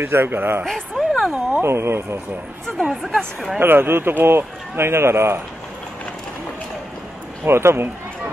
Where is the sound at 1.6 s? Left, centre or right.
Right.